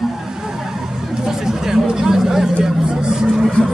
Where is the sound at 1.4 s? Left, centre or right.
Centre.